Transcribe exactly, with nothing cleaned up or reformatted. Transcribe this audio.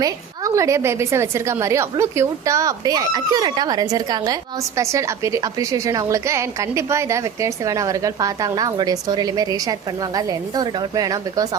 அவங்களுடைய பேபிஸை வச்சிருக்க மாதிரி அவ்வளோ க்யூட்டாக அப்படியே அக்யூரேட்டாக வரைஞ்சிருக்காங்க. ஸ்பெஷல் அப்ரிசியேஷன் அவங்களுக்கு. அண்ட் கண்டிப்பாக இதை விக்னேஷ் சிவன் அவர்கள் பார்த்தாங்கன்னா அவங்களுடைய ஸ்டோரியிலுமே ரீஷேர் பண்ணுவாங்க. அதில் எந்த ஒரு டவுட்டுமே வேணாம். Because.